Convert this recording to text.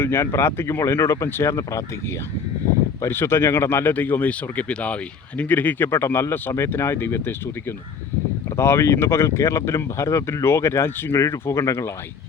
ഞാൻ പ്രാർത്ഥിക്കുമ്പോൾ എന്നോടൊപ്പം ചേർന്ന് പ്രാർത്ഥിക്കുക. പരിശുദ്ധ ഞങ്ങളുടെ നല്ല ദൈവമേ, സ്വർഗ്ഗ പിതാവേ, അനുഗ്രഹിക്കപ്പെട്ട നല്ല സമയത്തിനായി ദൈവത്തെ സ്തുതിക്കുന്നു. കർത്താവേ, ഇന്ന് പകൽ കേരളത്തിലും ഭാരതത്തിലും ലോക രാജ്യങ്ങൾ 7 ഭൂഖണ്ഡങ്ങളായി.